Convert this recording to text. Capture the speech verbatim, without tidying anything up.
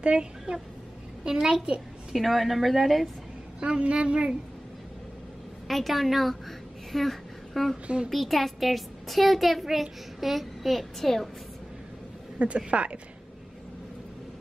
Day? Yep. I liked it. Do you know what number that is? Um, number, I don't know. Because there's two different uh, tubes. That's a five.